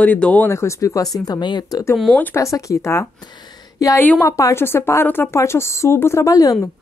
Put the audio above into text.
Coloridona, que eu explico assim também. Eu tenho um monte de peça aqui, tá? E aí uma parte eu separo, outra parte eu subo trabalhando.